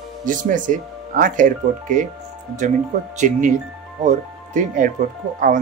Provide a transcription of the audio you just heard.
जिसमें से 8 एयरपोर्ट के जमीन को चिन्हित और 3 एयरपोर्ट को